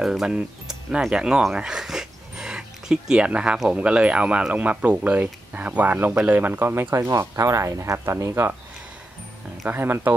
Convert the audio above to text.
มันน่าจะงอกนะ ขี้เกียจนะครับผมก็เลยเอามาลงมาปลูกเลยนะครับหว่านลงไปเลยมันก็ไม่ค่อยงอกเท่าไหร่นะครับ ตอนนี้ก็ ให้มันโต